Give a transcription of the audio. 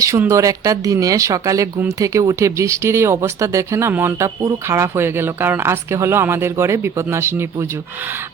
সুন্দর একটা দিনে সকালে ঘুম থেকে উঠে বৃষ্টির এই অবস্থা দেখে না মনটা পুরো খারাপ হয়ে গেল, কারণ আজকে হলো আমাদের ঘরে বিপদনাশিনী পুজো।